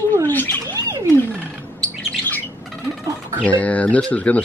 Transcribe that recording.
And this is going to